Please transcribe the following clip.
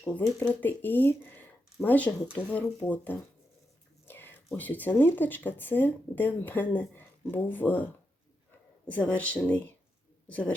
Випрати, і майже готова робота. Ось оця ниточка, це де в мене був завершений.